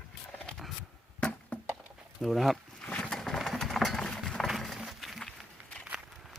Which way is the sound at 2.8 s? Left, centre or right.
Left.